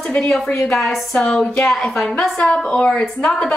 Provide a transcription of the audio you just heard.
A video for you guys, so yeah, if I mess up or it's not the best.